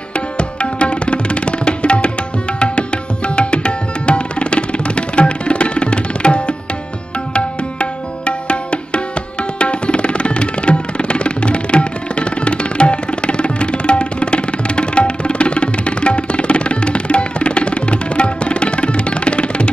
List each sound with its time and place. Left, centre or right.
0.4 s tabla: left
7.3 s music: left